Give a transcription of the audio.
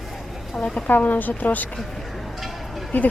Але така вона вже трошки.